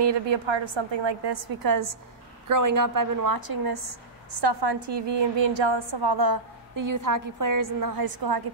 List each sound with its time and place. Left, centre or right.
0.0 s a woman's voice: right